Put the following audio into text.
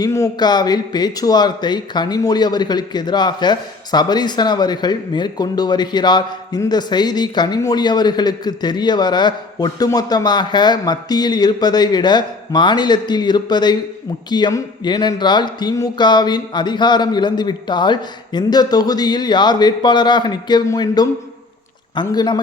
திமுகவில் பேச்சுவார்த்தை கனிமொழி அவர்களுக்கு எதிராக சபரீசன் அவர்கள் மேற்கொண்டு வருகிறார். இந்த செய்தி கனிமொழி அவர்களுக்கு தெரிய வர ஒட்டுமொத்தமாக மத்தியில் இருப்பதை விட மாநிலத்தில் இருப்பதை முக்கியம். ஏனென்றால் திமுகவின் அதிகாரம் இழந்துவிட்டால் எந்த தொகுதியில் யார் வேட்பாளராக நிற்க வேண்டும், அங்கு நமக்கு.